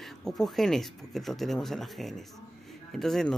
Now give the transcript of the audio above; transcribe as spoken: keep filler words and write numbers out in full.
O por genes, porque lo tenemos en los genes. Entonces,